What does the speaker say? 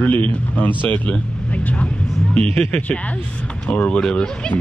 Really unsightly. Like jazz? Yeah. Jazz? Or whatever.